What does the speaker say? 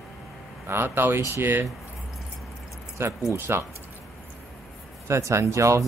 然后倒一些在布上，在残胶。